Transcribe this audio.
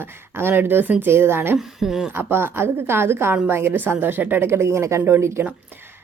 അങ്ങനെ ഒരു ദിവസം ചെയ്തതാണ്. അപ്പോൾ അത് കാണുമ്പോൾ ഭയങ്കര സന്തോഷമായിട്ട് ഇടയ്ക്കിടയ്ക്ക് ഇങ്ങനെ കണ്ടുകൊണ്ടിരിക്കണം.